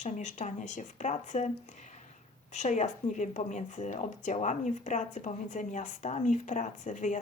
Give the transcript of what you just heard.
Przemieszczanie się w pracy, przejazd, nie wiem, pomiędzy oddziałami w pracy, pomiędzy miastami w pracy, wyjazd.